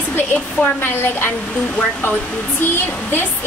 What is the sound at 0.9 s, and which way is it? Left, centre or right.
Speech, left.